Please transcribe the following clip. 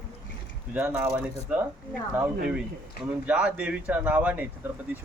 तुझ्या नावाने त्याचं नाव ठेवीन. म्हणून ज्या देवीच्या नावाने छत्रपती.